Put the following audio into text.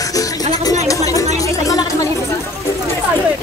Malakas nga eh, mas malakas nga yan kaysa malakas maliit, diba?